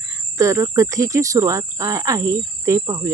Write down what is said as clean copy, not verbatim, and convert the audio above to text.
तर कथेची सुरुवात काय आहे ते पाहूया.